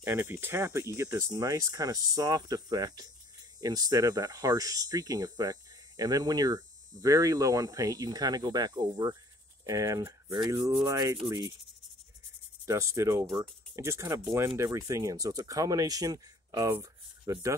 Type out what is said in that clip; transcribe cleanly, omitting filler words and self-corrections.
And if you tap it, you get this nice kind of soft effect instead of that harsh streaking effect. And then when you're very low on paint, you can kind of go back over and very lightly dust it over and just kind of blend everything in. So it's a combination of the